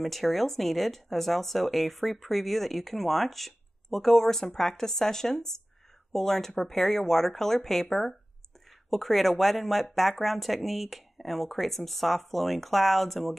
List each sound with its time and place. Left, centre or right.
0.0 s a woman's voice: centre